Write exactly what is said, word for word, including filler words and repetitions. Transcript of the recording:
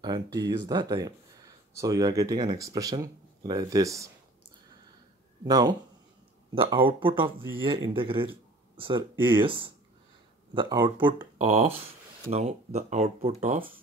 And T is the time. So you are getting an expression like this. Now the output of V A integrator is the output of, now the output of